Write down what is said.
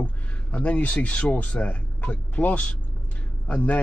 And then you see source there, click plus, and then